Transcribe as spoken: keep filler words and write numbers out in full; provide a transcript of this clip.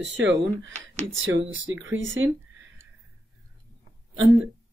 Shown, it shows decreasing. And